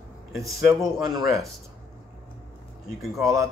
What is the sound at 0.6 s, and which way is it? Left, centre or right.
Speech, centre.